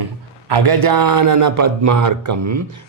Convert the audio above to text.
అగజానన పద్మార్కం.